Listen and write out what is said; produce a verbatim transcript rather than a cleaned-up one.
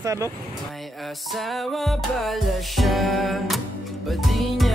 Ano? May asawa pala siya, ba't di niya